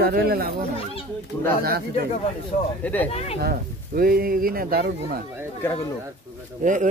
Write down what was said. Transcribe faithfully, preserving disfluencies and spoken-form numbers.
আর হইলে লাভ নাই। হ্যাঁ, ওই কিনা দারুণ গুণা। কেরা করলো?